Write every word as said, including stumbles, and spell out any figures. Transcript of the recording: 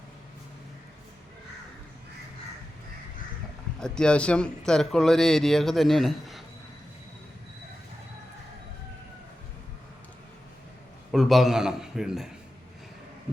അത്യാവശ്യം തിരക്കുള്ളൊരു ഏരിയ ഒക്കെ തന്നെയാണ്. ഉൾഭാഗം കാണാം വീടിന്റെ.